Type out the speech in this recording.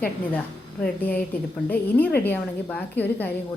ചട്നി ഇതാ റെഡി ആയിട്ടിരിപ്പുണ്ട്. ഇനി റെഡിയാവണമെങ്കിൽ ബാക്കി ഒരു കാര്യം കൂടി.